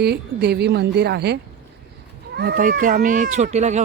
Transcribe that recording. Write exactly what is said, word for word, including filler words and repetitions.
देवी मंदिर आहे. आता इथे आम्ही छोटीला घेऊन.